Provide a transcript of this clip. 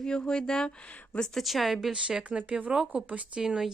Його йде. Вистачає більше як на півроку, постійно.